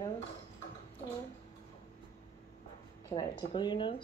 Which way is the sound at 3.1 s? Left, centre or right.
Centre.